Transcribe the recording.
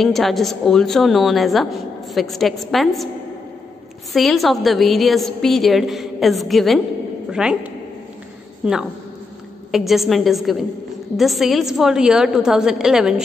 Charges also known as a fixed expense. Sales of the various period is given, right? Now, adjustment is given. The sales for the year 2011.